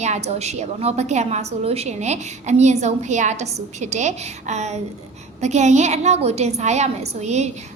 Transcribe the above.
200ကျော်ရှိရပေါ့နော်။ပုဂံမှာဆိုလို့ရှိရင်လည်းအမြင့်ဆုံးဘုရားတဆူဖြစ်တယ်။အဲပုဂံရဲ့အလှကိုတင်စားရမယ်ဆိုရင်။